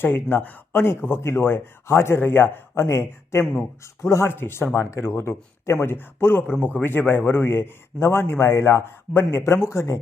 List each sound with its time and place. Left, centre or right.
0.0 s a man's voice: left
2.7 s a man's voice: left